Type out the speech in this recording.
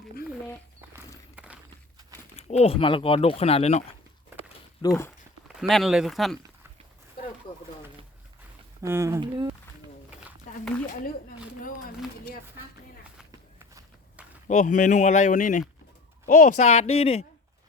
นี่แหละ โอ้มะละกอดกขนาดเลยเนาะ ดู แน่นเลยทุกท่าน แต่มีอะลึนะเรามีเรียกพักนี่นะ โอ้ เมนูอะไรวันนี้นี่ โอ้สะอาดดีนี่